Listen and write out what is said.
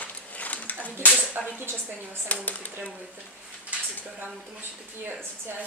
А в якій частині ви саме не підтримуєте цю програму? Тому що такі соціальні